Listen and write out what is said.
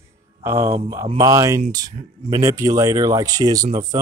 A mind manipulator like she is in the film.